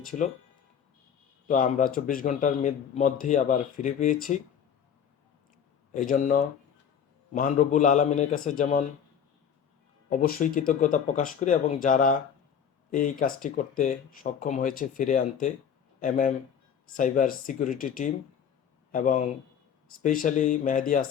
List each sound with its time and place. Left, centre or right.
1.5 s speech: centre
5.9 s speech: centre
10.1 s a man's voice: centre